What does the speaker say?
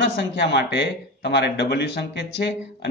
સંખ્યા માટે તમારે ડબલ્યુ સંકેત છે.